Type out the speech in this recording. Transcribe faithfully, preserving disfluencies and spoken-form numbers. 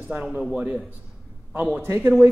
I don't know what is. I'm gonna take it away.